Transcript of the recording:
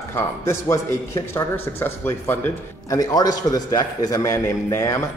This was a Kickstarter successfully funded, and the artist for this deck is a man named Nam.